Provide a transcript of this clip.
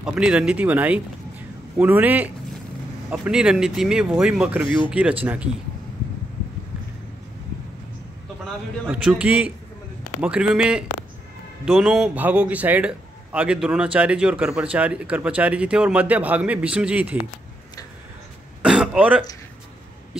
अपनी रणनीति बनाई। उन्होंने अपनी रणनीति में वही मकरव्यूह की रचना की। चूँकि मकरव्यूह में दोनों भागों की साइड आगे द्रोणाचार्य जी और कृपाचार्य जी थे और मध्य भाग में भीष्म जी थे। और।